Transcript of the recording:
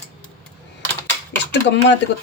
ಎಷ್ಟು ಗಮ್ಮತ್ತು ಗೊತ್ತಾ?